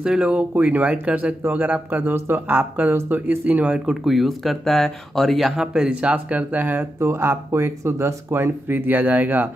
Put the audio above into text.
दूसरे लोगों को इनवाइट कर सकते हो। अगर आपका दोस्तों इस इनवाइट कोड को यूज़ करता है और यहाँ पे रिचार्ज करता है तो आपको 110 कॉइन फ्री दिया जाएगा।